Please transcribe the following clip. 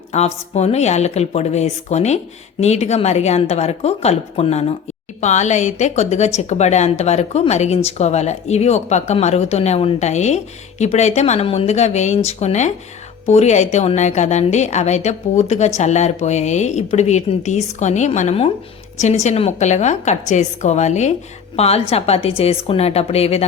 Half spoon యాలకుల పొడి వేసుకొని నీట్గా మరిగేంత వరకు కలుపుకున్నాను. ఈ పాలు అయితే కొద్దిగా చిక్కబడేంత వరకు మరిగించుకోవాలి. ఇవి ఒక పక్క మరుగుతూనే ఉంటాయి. ఇప్పుడైతే మనం ముందుగా వేయించుకునే పూరి అయితే ఉన్నాయి కదండి, అవి అయితే పూర్తిగా చల్లారిపోయాయి. ఇప్పుడు వీటిని తీసుకొని మనము చిన్న చిన్న ముక్కలుగా కట్ చేసుకోవాలి. పాలు చపాతీ చేసుకునేటప్పుడు ఏ విధంగా